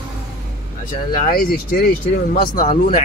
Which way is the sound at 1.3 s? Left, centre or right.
Left.